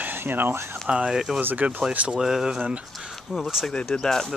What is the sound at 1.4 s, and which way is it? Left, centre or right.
Speech, right.